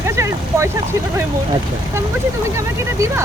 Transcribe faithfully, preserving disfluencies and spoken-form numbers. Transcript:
কাছে আর পয়সা ছিল না এই মুহূর্তে। আচ্ছা। তো আমি বলছি, তুমি কি আমাকে এটা দিবা?